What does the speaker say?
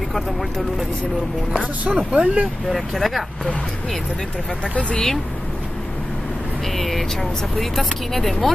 Ricordo molto l'uno di Sailor Moon. Cosa sono quelle? Le orecchie da gatto. Niente, dentro è fatta così. E c'è un sacco di taschine ed è molto